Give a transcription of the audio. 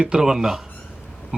ಚಿತ್ರವನ್ನು.